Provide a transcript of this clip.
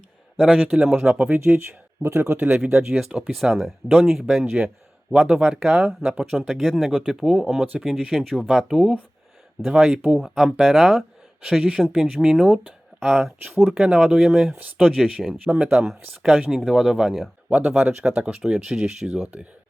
Na razie tyle można powiedzieć, bo tylko tyle widać i jest opisane. Do nich będzie ładowarka na początek jednego typu o mocy 50 W, 2,5 ampera, 65 minut, a czwórkę naładujemy w 110. Mamy tam wskaźnik do ładowania. Ładowareczka ta kosztuje 30 zł.